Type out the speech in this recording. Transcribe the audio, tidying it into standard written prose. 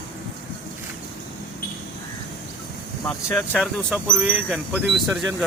मागच्या 4 दिवसापूर्वी गणपती विसर्जन.